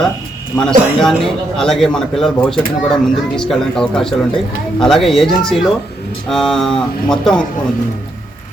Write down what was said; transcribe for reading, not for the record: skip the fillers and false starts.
మన సంఘాన్ని అలాగే మన పిల్లల భవిష్యత్తును కూడా ముందుకు తీసుకెళ్ళడానికి అవకాశాలు ఉంటాయి. అలాగే ఏజెన్సీలో మొత్తం.